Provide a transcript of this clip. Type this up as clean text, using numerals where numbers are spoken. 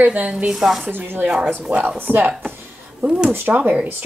Than these boxes usually are as well. So, ooh, strawberries.